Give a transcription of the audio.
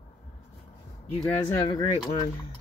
You guys have a great one.